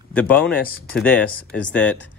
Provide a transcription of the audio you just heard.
The bonus to this is that